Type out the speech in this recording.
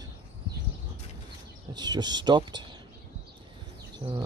It's just stopped. So